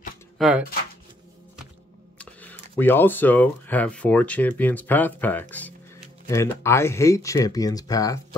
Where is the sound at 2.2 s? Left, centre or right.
Centre.